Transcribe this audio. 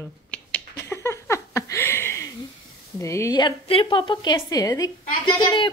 नहीं यार, तेरे पापा कैसे हैं? देख कितने।